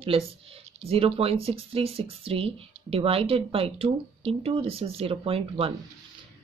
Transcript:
Plus 0.6363 divided by 2 into this is 0.1.